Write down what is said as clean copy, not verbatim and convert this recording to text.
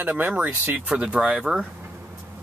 And a memory seat for the driver.